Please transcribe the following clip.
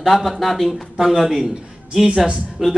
Dapat nating tanggapin. Jesus will